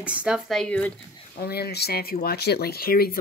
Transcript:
Stuff that you would only understand if you watch it, like Harry the